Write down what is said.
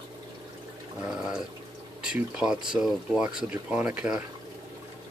Two pots of Biloxa japonica.